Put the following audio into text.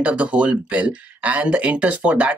Of the whole bill, and the interest for that.